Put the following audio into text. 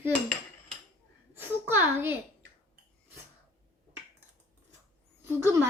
지금 숟가락에 조금.